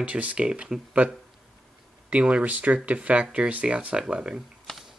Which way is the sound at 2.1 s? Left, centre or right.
Right.